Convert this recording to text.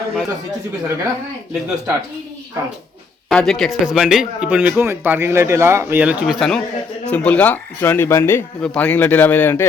మనకు స్విచ్ చూపిస్తారు, ఓకేనా? Let's go start. Magic Express బండి. ఇప్పుడు మీకు పార్కింగ్ లైట్ ఎలా వేయాలో చూపిస్తాను. సింపుల్గా చూడండి. ఈ బండి ఇప్పుడు పార్కింగ్ లైట్ ఎలా వేయాలంటే.